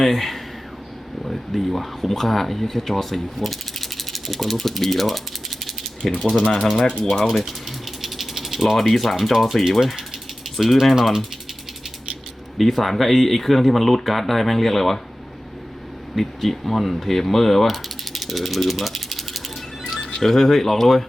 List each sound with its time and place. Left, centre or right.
0.0 s speech: centre
6.1 s speech: left
6.4 s speech: centre
8.0 s rattle: centre
9.3 s speech: centre
12.5 s speech: centre
16.1 s mechanisms: centre
20.1 s speech: centre